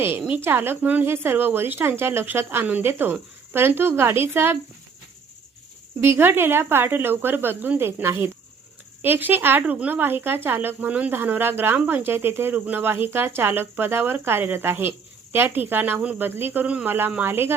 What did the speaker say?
मी चालक म्हणून हे सर्व वरिष्ठांच्या लक्षात आणून देतो, परंतु गाडीचा बिघडलेला पार्ट लवकर बदलून देत नाहीत. 108 रुग्णवाहिका चालक म्हणून धानोरा ग्रामपंचायत येथे रुग्णवाहिका चालक पदावर कार्यरत आहे. त्या ठिकाणाहून बदली करून मला मालेगाव.